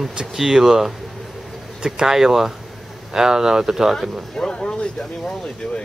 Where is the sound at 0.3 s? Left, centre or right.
Centre.